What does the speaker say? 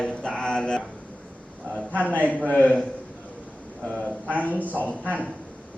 ตะอาลา ท่านนายอำเภอ ทั้งสองท่าน